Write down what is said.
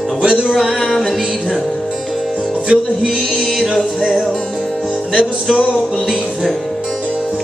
Now whether I'm in Eden or feel the heat of hell, I never stop believing.